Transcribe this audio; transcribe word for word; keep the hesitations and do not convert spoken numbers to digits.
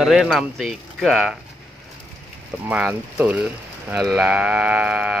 enam tiga mantul. Alah.